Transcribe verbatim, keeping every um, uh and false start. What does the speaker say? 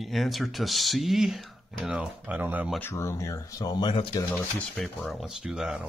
The answer to C, you know, I don't have much room here, so I might have to get another piece of paper out. Let's do that.